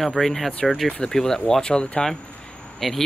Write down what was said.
Braiden had surgery for the people that watch all the time, and he